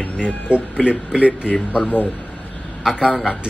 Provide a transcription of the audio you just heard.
Nin ko belebele de ye, n balimaw, a kan ka.